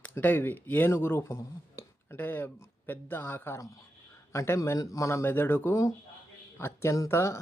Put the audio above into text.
అంటే ఇవి ఏనుగు రూపము, అంటే పెద్ద ఆకారం, అంటే మన మెదడుకు అత్యంత.